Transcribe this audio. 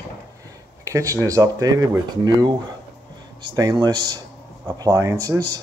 The kitchen is updated with new stainless appliances.